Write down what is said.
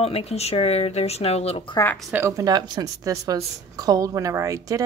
Making sure there's no little cracks that opened up since this was cold whenever I did